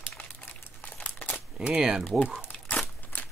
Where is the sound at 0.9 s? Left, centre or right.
Left.